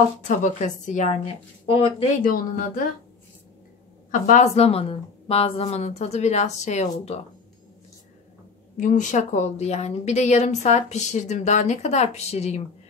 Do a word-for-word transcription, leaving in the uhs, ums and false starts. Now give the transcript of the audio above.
Alt tabakası yani. O neydi onun adı? Ha, bazlamanın. Bazlamanın tadı biraz şey oldu. Yumuşak oldu yani. Bir de yarım saat pişirdim. Daha ne kadar pişireyim?